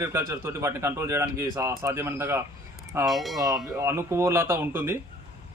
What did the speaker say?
Agriculture తోటి వాటిని control చేయడానికి సాధ్యమైనంతగా అనుకూలత ఉంటుంది.